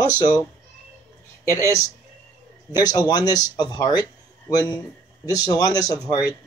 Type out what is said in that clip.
Also, there's a oneness of heart. When this oneness of heart,